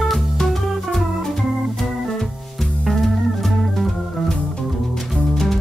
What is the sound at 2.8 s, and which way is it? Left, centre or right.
Music, centre.